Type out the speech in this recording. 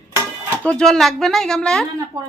তোর জল লাগবে না এই গামলায়? না না, পরে।